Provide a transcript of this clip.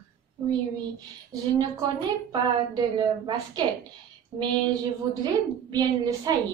Oui. Je ne connais pas de le basket, mais je voudrais bien l'essayer.